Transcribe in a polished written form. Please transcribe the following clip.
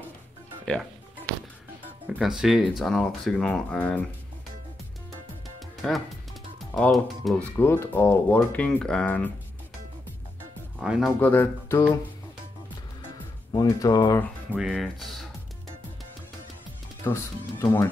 Yeah, you can see it's analog signal, and yeah, all looks good, all working. And I now got a two monitor with two